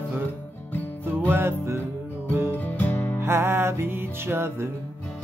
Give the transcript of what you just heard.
The weather, we'll have each other.